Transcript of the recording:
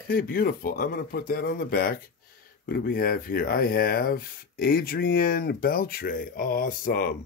Okay, beautiful. I'm going to put that on the back. What do we have here? I have Adrian Beltre. Awesome.